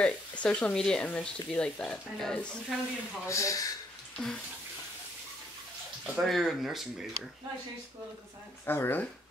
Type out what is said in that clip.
Social media image to be like that, guys. I know, I'm trying to be in politics. I thought you were a nursing major. No, I changed to political science. Oh, really?